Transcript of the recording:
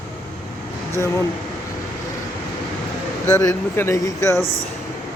যেমন গাড়ির মেকানিকি কাজ।